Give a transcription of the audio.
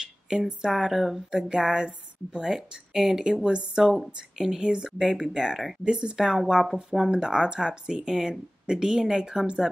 inside of the guy's butt, and it was soaked in his baby batter. This is found while performing the autopsy, and the DNA comes up.